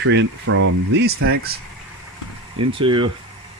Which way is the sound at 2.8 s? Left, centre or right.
Centre.